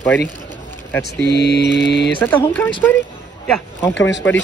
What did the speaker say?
Spidey. Is that the Homecoming Spidey? Yeah, Homecoming Spidey.